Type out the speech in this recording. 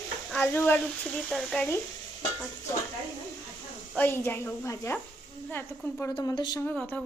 আলু আর উচ্ছেদির তরকারি, ওই যাই হোক ভাজা। বন্ধুরা, এতক্ষণ পরে তোমাদের সঙ্গে কথা।